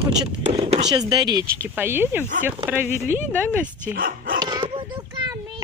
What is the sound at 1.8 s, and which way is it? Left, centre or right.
Speech, right.